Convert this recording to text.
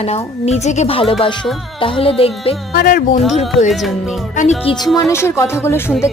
বানাও, নিজেকে ভালোবাসো, তাহলে দেখবে আর আর বন্ধুর প্রয়োজন নেই। মানে কিছু মানুষের কথাগুলো শুনতে।